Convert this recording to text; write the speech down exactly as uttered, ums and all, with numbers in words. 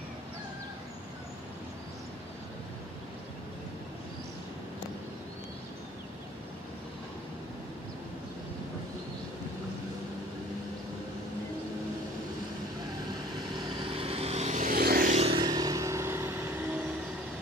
(no speech)